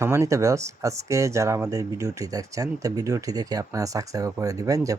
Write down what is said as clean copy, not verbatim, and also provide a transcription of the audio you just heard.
সম্মানিত ভিউয়ার্স, আজকে যারা আমাদের ভিডিওটি দেখছেন, তো ভিডিওটি দেখে আপনারা সাবস্ক্রাইব করে দিবেন যে।